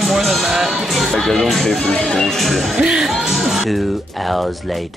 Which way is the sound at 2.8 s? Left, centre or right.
Centre.